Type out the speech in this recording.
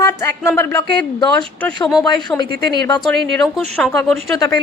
১ নম্বর ব্লকের 10টা সমবায় সমিতিতে নির্বাচনী নিরঙ্কুশ সংখ্যাগরিষ্ঠতা পেল।